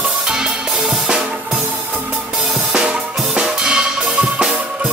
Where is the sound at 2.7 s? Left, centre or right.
Centre.